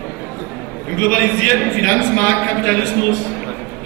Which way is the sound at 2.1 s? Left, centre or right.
Left.